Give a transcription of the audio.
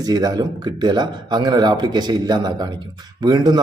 ചെയ്താലും കിട്ടുകയില്ല. അങ്ങനെ ഒരു ആപ്ലിക്കേഷൻ ഇല്ല എന്നാ കാണിക്കും. വീണ്ടും.